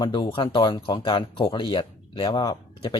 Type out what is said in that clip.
มาดูขั้นตอนของการโขลกละเอียดแล้วว่าจะเป็น